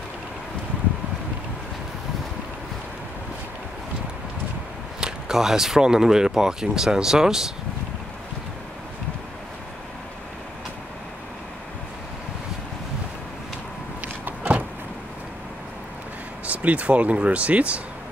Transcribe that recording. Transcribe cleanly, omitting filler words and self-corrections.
Car has front and rear parking sensors. Split folding rear seats.